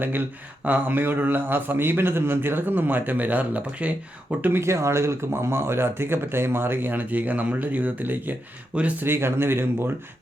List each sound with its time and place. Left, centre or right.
0.0 s speech: right
4.6 s speech: right
9.0 s speech: right